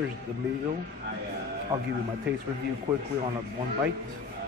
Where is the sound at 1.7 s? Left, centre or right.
Right.